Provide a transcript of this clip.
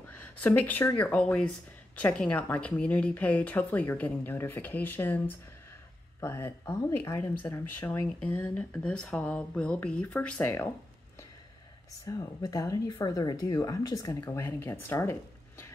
So make sure you're always checking out my community page. Hopefully you're getting notifications, but all the items that I'm showing in this haul will be for sale. So without any further ado, I'm just going to go ahead and get started.